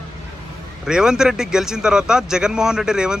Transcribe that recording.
రేవంత్ రెడ్డి గెలిచిన తర్వాత జగన్మోహన్ రెడ్డి రేవంత్.